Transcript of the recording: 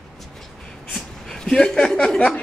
Yeah.